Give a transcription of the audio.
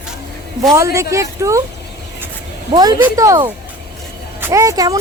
বল দেখি একটু, বলবি তো? এ কেমন?